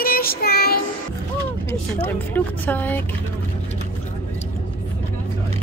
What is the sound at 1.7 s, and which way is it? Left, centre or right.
Speech, centre.